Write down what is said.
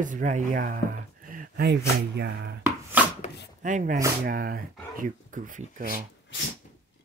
Raya. Hi, Raya. Hi, Raya. You goofy girl.